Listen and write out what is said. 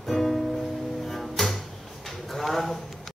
ครับ